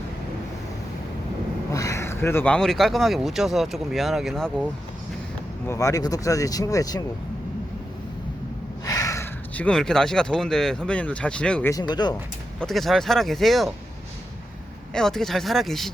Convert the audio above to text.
그래도 마무리 깔끔하게 못 져서 조금 미안하긴 하고, 뭐 말이 구독자지 친구야 친구. 지금 이렇게 날씨가 더운데 선배님들 잘 지내고 계신 거죠? 어떻게 잘 살아 계세요? 예, 어떻게 잘 살아 계시죠?